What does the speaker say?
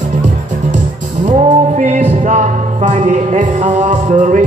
Movie star, find the end of the ring.